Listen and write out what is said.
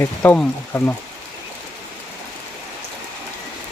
ต้มครับเนาะ